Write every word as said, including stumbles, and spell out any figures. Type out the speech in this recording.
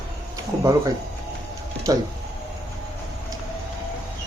খুব ভালো খাই তাই।